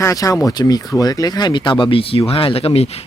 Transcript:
ค่าเช่าหมดจะมีครัวเล็กๆให้มีเตาบาร์บีคิวให้ แล้วก็มี